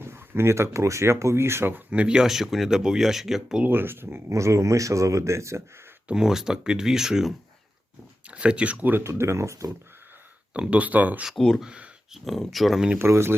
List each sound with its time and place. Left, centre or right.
0.0 s speech: right
1.9 s speech: centre
3.6 s speech: right
6.1 s speech: centre; by 9.6 s right
10.5 s speech: centre
11.3 s speech: centre
11.6 s speech: centre
12.2 s speech: centre
13.0 s speech: right